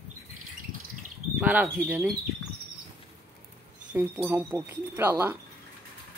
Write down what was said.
Maravilha, né? Deixa eu empurrar um pouquinho pra lá.